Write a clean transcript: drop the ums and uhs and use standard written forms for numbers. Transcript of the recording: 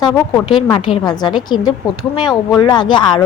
যাবো কোর্টের মাঠের বাজারে, কিন্তু প্রথমে ও বললো আগে আরও।